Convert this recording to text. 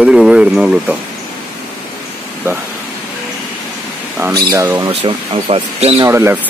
രൂപ വരുന്നുള്ളൂ കേട്ടോ. ഇതാ ആണ് ഇതിന്റെ അകവശം. അത് ഫസ്റ്റ് തന്നെ അവിടെ ലെഫ്റ്റ്.